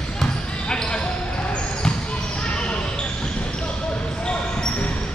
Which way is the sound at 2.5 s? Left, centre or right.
Left.